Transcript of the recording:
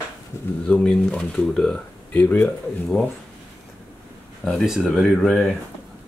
Zoom in onto the area involved. This is a very rare